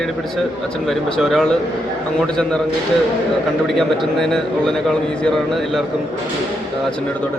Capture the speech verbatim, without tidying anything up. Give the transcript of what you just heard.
തേടി പിടിച്ച് അച്ഛൻ വരും. പക്ഷെ ഒരാൾ അങ്ങോട്ട് ചെന്നിറങ്ങിയിട്ട് കണ്ടുപിടിക്കാൻ പറ്റുന്നതിന് ഉള്ളതിനേക്കാളും ഈസിയറാണ് എല്ലാവർക്കും അച്ഛന്റെ അടുത്തോട്ട്.